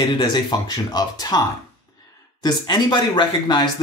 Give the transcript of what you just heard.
As a function of time. Does anybody recognize the